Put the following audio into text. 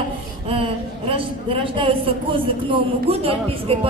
Рождаются козы к Новому году альпийской.